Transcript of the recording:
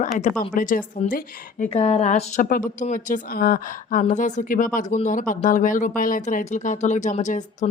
అయితే పంపిణీ చేస్తుంది. ఇక రాష్ట్ర ప్రభుత్వం వచ్చేసి అన్నదాత సుఖీభవ పథకం ద్వారా 14,000 రూపాయలు అయితే రైతుల ఖాతాలోకి జమ చేస్తున్నారు.